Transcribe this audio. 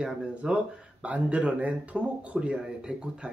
하면서 만들어낸 토모코리아의 데코.